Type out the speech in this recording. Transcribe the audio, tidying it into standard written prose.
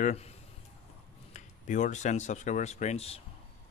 Viewers and subscribers, friends.